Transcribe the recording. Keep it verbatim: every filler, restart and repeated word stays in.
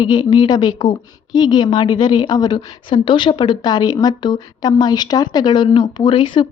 ನೀಡಬೇಕು. ಹೀಗೆ ಮಾಡಿದರೆ ಅವರು ಸಂತೋಷ ಪಡುತ್ತಾರೆ ಮತ್ತು ತಮ್ಮ ಇಷ್ಟಾರ್ಥಗಳನ್ನು ಪೂರೈಸು.